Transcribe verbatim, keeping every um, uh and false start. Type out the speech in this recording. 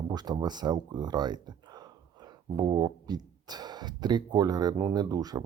Або ж там веселку граєте. Бо під три кольори, ну, не дуже.